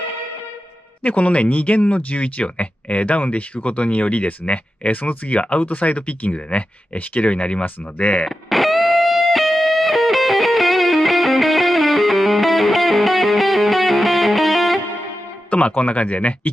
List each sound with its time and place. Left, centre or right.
1.0 s speech: left
8.3 s music: centre
15.5 s speech: left